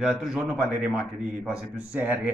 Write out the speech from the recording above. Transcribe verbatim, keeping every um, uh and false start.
L'altro giorno parleremo anche di cose più serie.